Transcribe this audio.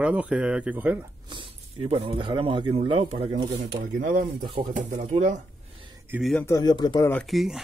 Grados que hay que coger. Y bueno, lo dejaremos aquí en un lado para que no queme por aquí nada mientras coge temperatura. Y mientras voy a preparar aquí.